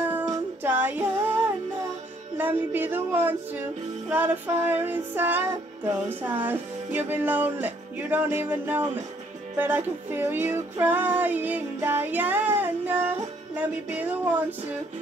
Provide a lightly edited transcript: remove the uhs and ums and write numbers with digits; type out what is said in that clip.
Diana, let me be the one to light a fire inside those eyes. You've been lonely, you don't even know me, but I can feel you crying. Diana, let me be the one to.